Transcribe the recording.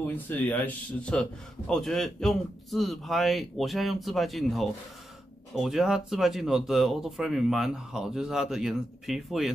录音室里来实测。我觉得用自拍，我现在用自拍镜头，我觉得它自拍镜头的 auto framing 蛮好，就是它的皮肤颜。